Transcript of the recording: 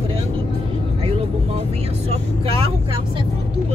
Aí o lobo mau vem, assopra o carro, o carro sai flutuando.